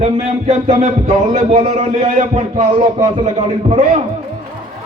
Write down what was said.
તમે એમ કેમ તમે ધોળલે બોલેરો લઈ આવ્યા, પણ કાળો કાચ લગાડીને ફરો.